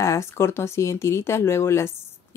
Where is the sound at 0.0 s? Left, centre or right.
Left.